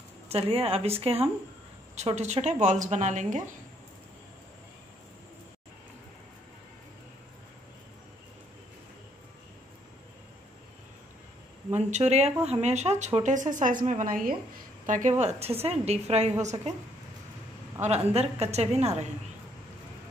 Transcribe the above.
चलिए अब इसके हम छोटे छोटे बॉल्स बना लेंगे। मंचूरिया को हमेशा छोटे से साइज़ में बनाइए ताकि वो अच्छे से डीप फ्राई हो सके और अंदर कच्चे भी ना रहें।